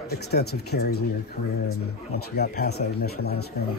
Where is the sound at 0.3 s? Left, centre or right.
Left.